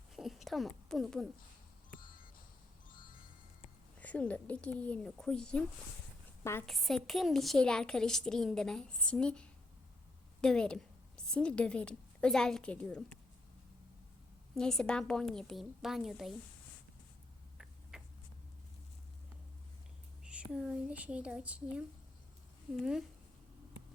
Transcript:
Tamam, bunu. Şunları da geri yerine koyayım. Bak sakın bir şeyler karıştırayım deme. Seni döverim. Seni döverim. Özellikle diyorum. Neyse ben banyodayım. Banyodayım. Şöyle şeyi de açayım. Hı.